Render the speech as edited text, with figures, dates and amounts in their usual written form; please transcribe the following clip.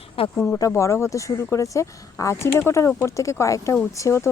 কুমড়োটা বড় হতে শুরু করেছে। আর চিলেকোঠার উপর থেকে কয়েকটা উচ্ছেও।